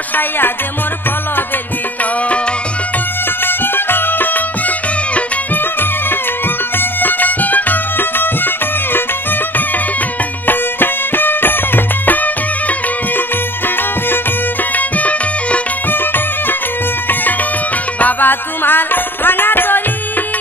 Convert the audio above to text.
ভাসাইয়া দে মোর কলবের ভিতর। বাবা তোমার ভাঙা তরি।